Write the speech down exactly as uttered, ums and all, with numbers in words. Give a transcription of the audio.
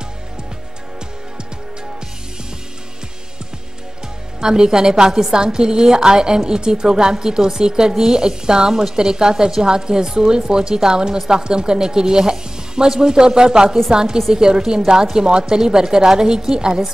अमरीका ने पाकिस्तान के लिए I M E T programme की तौसीक कर दी। इकदाम मुश्तरका तरजीहात के हसूल, फौजी तआवुन मुस्तहकम करने के लिए है। मजमूई तौर पर पाकिस्तान की सिक्योरिटी इमदाद की मुअत्तली बरकरार रहेगी। एलिस।